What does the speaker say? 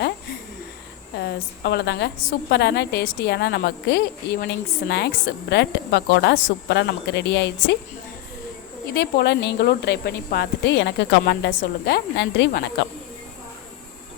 அவ்வளோதாங்க. சூப்பரான டேஸ்டியான நமக்கு evening snacks bread pakoda சூப்பராக நமக்கு ரெடி ஆயிடுச்சு. இதே போல் நீங்களும் ட்ரை பண்ணி பார்த்துட்டு எனக்கு கமெண்டில் சொல்லுங்கள். நன்றி, வணக்கம்.